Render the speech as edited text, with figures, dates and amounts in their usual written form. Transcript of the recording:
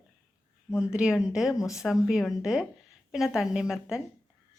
മുന്തിരിയുണ്ട്, മുസമ്പിയുണ്ട്, പിന്നെ തണ്ണിമത്തൻ.